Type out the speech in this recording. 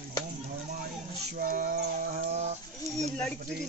ओम भौमाय नमः स्वाहा। लड़की।